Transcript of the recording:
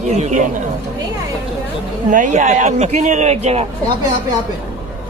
रुकिए ना, नहीं आए, आप रुके नहीं रहे एक जगह। यहाँ पे, यहाँ पे, यहाँ पे।